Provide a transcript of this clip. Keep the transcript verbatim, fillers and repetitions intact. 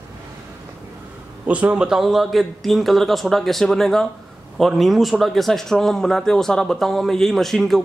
उसमें मैं बताऊंगा कि तीन कलर का सोडा कैसे बनेगा और नींबू सोडा कैसा स्ट्रॉन्ग हम बनाते हैं, वो सारा बताऊंगा मैं यही मशीन के।